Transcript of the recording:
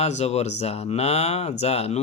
জবর জা, না জা।